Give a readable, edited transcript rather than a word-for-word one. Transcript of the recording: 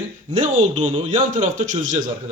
Ne olduğunu yan tarafta çözeceğiz arkadaşlar.